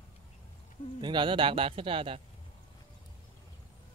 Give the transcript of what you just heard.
Đừng rồi nó đạt đạt xích ra đạt.